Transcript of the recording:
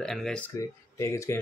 And guys, take.